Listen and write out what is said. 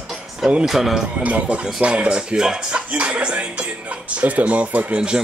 Oh, let me turn on my motherfucking song back here. That's that motherfucking Jim.